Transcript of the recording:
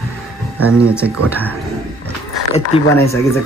अनि यो चाहिँ कोठा यति बनाइसकेछ।